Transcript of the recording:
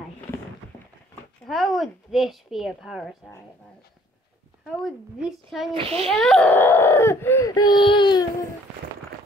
How would this be a parasite? Like, how would this tiny thing?